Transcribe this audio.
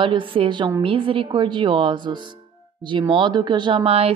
Olhos sejam misericordiosos, de modo que eu jamais